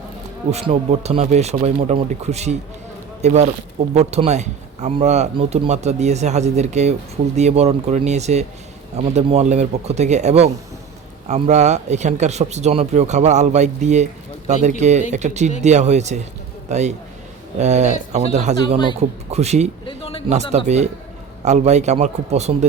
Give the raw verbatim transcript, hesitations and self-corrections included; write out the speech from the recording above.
উষ্ণ অভ্যর্থনা পেয়ে সবাই মোটামুটি খুশি। এবার অভ্যর্থনায় আমরা নতুন মাত্রা দিয়েছে, হাজিদেরকে ফুল দিয়ে বরণ করে নিয়েছে আমাদের মোয়াল্লেমের পক্ষ থেকে, এবং আমরা এখানকার সবচেয়ে জনপ্রিয় খাবার আলবাইক দিয়ে তাদেরকে একটা ট্রিট দেওয়া হয়েছে। তাই আমাদের হাজিগণও খুব খুশি নাস্তা পেয়ে। আলবাইক আমার খুব পছন্দের।